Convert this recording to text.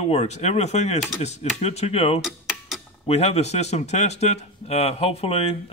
Works. Everything is good to go. We have the system tested. Hopefully.